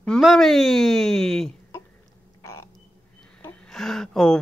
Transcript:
Mommy! Oh.